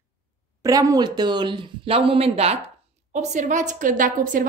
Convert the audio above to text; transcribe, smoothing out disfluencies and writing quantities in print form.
prea mult la un moment dat, observați că dacă observați